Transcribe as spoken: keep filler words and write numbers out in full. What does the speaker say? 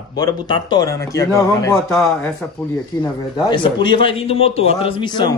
Bora botar torando aqui agora, E nós vamos galera. Botar essa polia aqui, na verdade. Essa polia vai vir do motor, a transmissão.